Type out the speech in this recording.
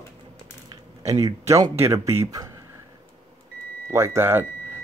And you don't get a beep like that.